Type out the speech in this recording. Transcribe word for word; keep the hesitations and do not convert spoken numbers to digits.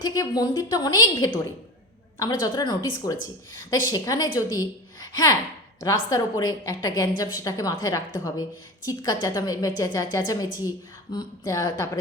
থেকে মন্দিরটা অনেক ভেতরে, আমরা যতটা নোটিস করেছি। তাই সেখানে যদি, হ্যাঁ, রাস্তার ওপরে একটা গ্যাঞ্জাম, সেটাকে মাথায় রাখতে হবে, চিৎকার চেঁচামে চেঁচা চেঁচামেচি, তারপরে।